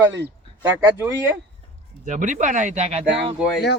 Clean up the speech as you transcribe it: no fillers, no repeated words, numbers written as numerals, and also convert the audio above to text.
ખાલી તાકાત જોઈએ. જબરી બનાવી તાકાત. તાન કોઈ. લે.